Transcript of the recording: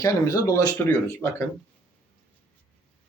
Kendimize dolaştırıyoruz. Bakın.